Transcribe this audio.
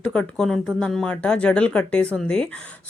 కట్టుకొని ఉంటుందన్నమాట, జడలు కట్టేసి ఉంది.